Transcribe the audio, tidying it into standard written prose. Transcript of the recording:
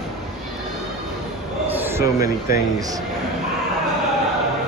So many things.